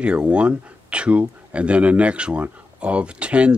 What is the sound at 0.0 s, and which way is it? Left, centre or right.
Speech, centre.